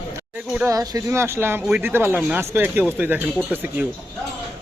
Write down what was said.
এই গরুটা সেদিনও আসলাম, ওয়েট দিতে পারলাম না, আজকে একই অবস্থায় দেখেন করতেছে কি।